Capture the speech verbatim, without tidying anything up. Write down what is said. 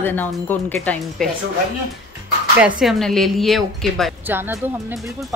देना उनको उनके टाइम पे। पैसे उठा लिए? पैसे हमने ले लिए, ओके बाय। जाना तो हमने बिल्कुल।